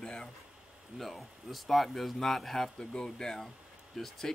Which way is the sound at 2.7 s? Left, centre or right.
Centre.